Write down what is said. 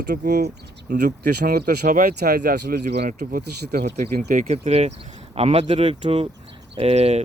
কতটুকু যুক্তিসঙ্গত, সবাই চায় যে আসলে জীবন একটু প্রতিষ্ঠিত হতে, কিন্তু এক্ষেত্রে আমাদেরও একটু।